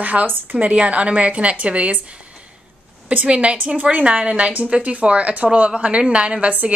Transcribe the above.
House Committee on Un-American Activities. Between 1949 and 1954, a total of 109 investigations.